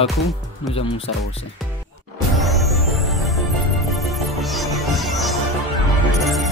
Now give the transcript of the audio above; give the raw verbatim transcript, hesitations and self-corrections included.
نو زموږ سره اوسئ.